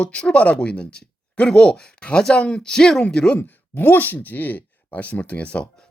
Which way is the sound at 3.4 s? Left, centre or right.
Left.